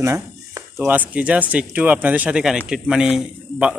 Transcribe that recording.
না। তো আজকে জাস্ট একটু আপনাদের সাথে কানেক্টেড, মানে।